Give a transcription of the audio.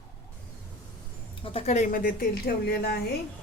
आता कढईमध्ये तेल ठेवलेलं आहे.